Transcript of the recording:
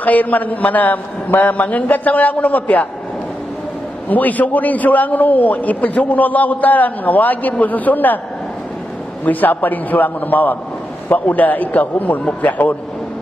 Khair, mangenggat sa langun nu mapia. Enggu isugu nin su langun nu ipedsugu nu Allahu Ta'ala, manga wajib enggu su sunnah. Enggu isapal nin su langun nu mawag. Fa ulaika humul muflihun.